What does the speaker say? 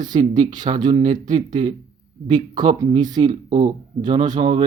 সিদ্দিক সাজুর নেতৃত্বে বিক্ষোভ মিছিল ও জনসমাবেশ।